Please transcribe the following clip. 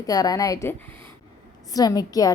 കയറാനായിട്ട് ശ്രമിക്കുക.